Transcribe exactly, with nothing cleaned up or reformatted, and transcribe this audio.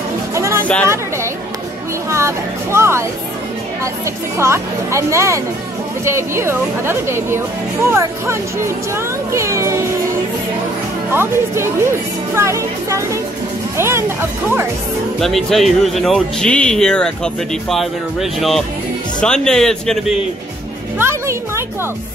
And then on Saturday, Saturday we have Claws at six o'clock, and then the debut, another debut, for Country Junkies. All these debuts, Friday, Saturday, and of course, let me tell you who's an O G here at Club fifty-five and original. Sunday it's gonna be Riley Michaels.